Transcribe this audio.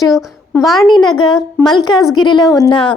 వాణినగర్ మల్కాజ్గిరిలో ఉన్న.